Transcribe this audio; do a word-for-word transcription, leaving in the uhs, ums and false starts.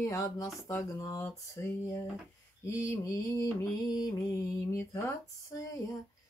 Одна стагнация, ими, ими, ими, имитация.